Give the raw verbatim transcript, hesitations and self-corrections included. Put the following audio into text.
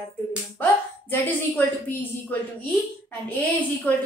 Have to remember Z is equal to P is equal to E and A is equal to